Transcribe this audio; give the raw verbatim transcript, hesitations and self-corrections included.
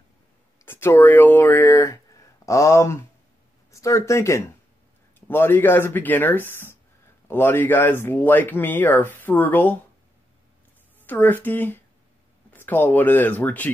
Tutorial over here. Um, start thinking. A lot of you guys are beginners. A lot of you guys, like me, are frugal, thrifty. Let's call it what it is. We're cheap.